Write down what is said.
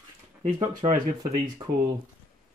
These books are always good for these cool